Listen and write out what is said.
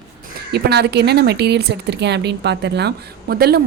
இப்போ நான் அதுக்கு என்னென்ன மெட்டீரியல்ஸ் எடுத்திருக்கேன் அப்படின்னு பார்த்துடலாம். முதல்ல.